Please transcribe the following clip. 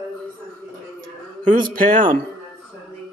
Who's Pam?